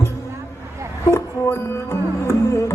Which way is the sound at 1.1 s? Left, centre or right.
Left.